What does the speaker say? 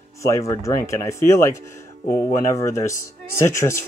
flavored drink. And I feel like whenever there's citrus